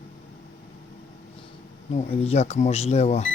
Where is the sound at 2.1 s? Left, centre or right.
Left.